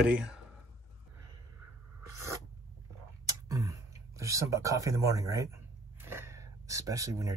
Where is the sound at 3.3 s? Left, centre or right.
Centre.